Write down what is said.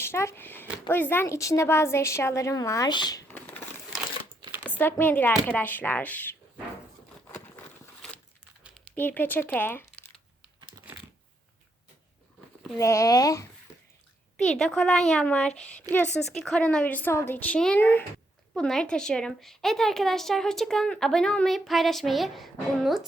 O yüzden içinde bazı eşyalarım var. Islak mendil arkadaşlar. Bir peçete. Ve bir de kolonyam var. Biliyorsunuz ki koronavirüs olduğu için bunları taşıyorum. Evet arkadaşlar, hoşçakalın. Abone olmayı, paylaşmayı unutmayın.